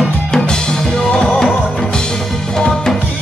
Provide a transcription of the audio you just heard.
연지.